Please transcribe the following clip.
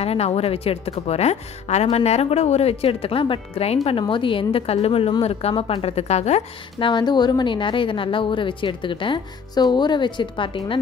நேரம் நான் ஊற வச்சு எடுத்துக்க போகிறேன். அரை மணி நேரம் கூட ஊற வச்சு எடுத்துக்கலாம். பட் கிரைண்ட் பண்ணும்போது எந்த கல்லு முள்ளும் இருக்காமல் பண்ணுறதுக்காக நான் வந்து 1 மணி நேரம் இதை நல்லா ஊற வச்சு எடுத்துக்கிட்டேன். ஸோ ஊற வச்சுட்டு பார்த்தீங்கன்னா